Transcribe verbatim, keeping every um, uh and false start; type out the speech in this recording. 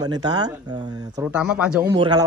Mbak Nita, Eh, terutama panjang umur kalau.